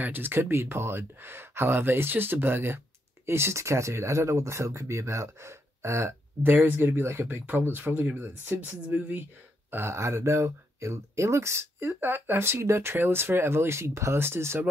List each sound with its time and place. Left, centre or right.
0.0 s speech: right
6.5 s speech: right